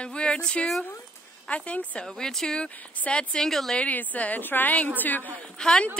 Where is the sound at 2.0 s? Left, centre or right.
Centre.